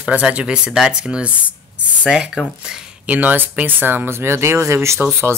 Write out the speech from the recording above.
Para as adversidades que nos cercam e nós pensamos: meu Deus, eu estou sozinho.